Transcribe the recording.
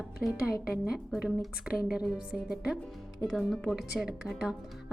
Separate ആയിട്ട് തന്നെ ഒരു mix grinder use ചെയ്തിട്ട് ഇതൊന്ന് പൊടിച്ചെടുക്കാം കേട്ടോ.